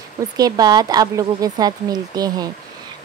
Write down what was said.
उसके बाद आप लोगों के साथ मिलते हैं।